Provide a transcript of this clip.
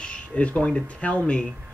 Is going to tell me